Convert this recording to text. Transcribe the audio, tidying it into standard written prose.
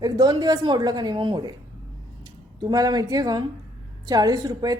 एक 2 दिवस मोडलं का नाही मग मोडेल. तुम्हाला माहिती आहे का, 40 रुपये.